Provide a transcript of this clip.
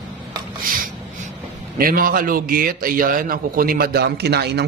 Ngayon mga kalugit, ayan, ang kuko ni Madam, kinain ng